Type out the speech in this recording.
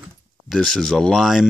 This is a lime.